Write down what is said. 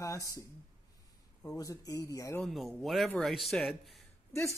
Passing. Or was it 80? I don't know. Whatever I said. This